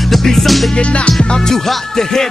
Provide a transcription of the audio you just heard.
To be something you're not. I'm too hot to handle.